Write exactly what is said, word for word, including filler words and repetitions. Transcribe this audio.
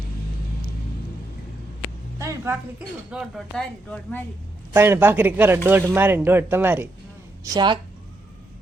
ત્રણ ભાખરી કર્યું, દોઢ દોઢ તારી, દોઢ મારી. ત્રણ ભાખરી કરો, દોઢ મારે ને દોઢ તમારી. શાક.